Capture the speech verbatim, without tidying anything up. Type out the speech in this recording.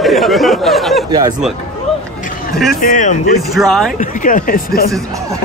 Guys, look. This Damn, is dry. Guys, this is.